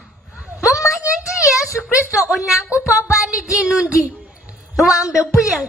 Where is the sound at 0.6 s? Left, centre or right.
Left.